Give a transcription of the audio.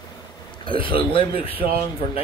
This is Olympic song from